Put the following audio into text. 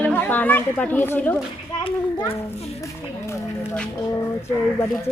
পান আনতে পাঠিয়েছিল। তো ও হচ্ছে ওই বাড়িতে।